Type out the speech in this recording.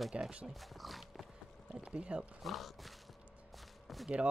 Quick, actually. That'd be helpful. Get all.